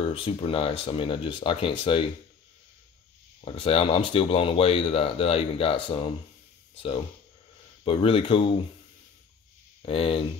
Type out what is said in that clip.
Super nice. I mean, I can't say, like I say, I'm still blown away that I even got some. So, but really cool. And